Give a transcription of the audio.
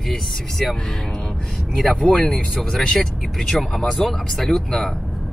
Весь всем недовольный, все возвращать. И причем Amazon абсолютно